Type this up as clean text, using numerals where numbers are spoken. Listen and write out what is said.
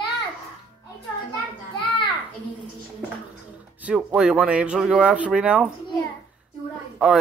See, what, you want Angel to go after me now? Yeah. Do what I do. All right.